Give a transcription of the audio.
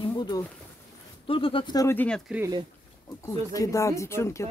Не буду. Только как второй день открыли. Куртки, да, девчонки.